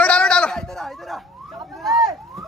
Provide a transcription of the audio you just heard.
डालो डालो। इधर आ, इधर आ।